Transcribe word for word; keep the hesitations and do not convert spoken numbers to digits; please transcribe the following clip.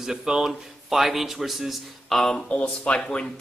The phone, five inch versus um, almost five point.